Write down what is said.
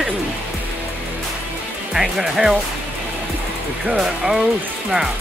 Ain't gonna help because, oh snap.